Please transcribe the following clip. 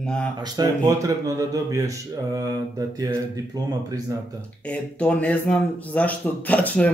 Na A šta je potrebno da dobiješ da ti je diploma priznata? E, to ne znam zašto tačno je.